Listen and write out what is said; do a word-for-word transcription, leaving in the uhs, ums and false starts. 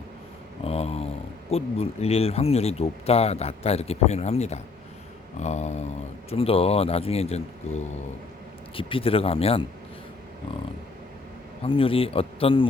어, 꽃 물릴 확률이 높다, 낮다 이렇게 표현을 합니다. 어, 좀 더 나중에 이제 그 깊이 들어가면 어, 확률이 어떤